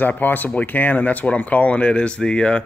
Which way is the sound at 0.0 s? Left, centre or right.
Left.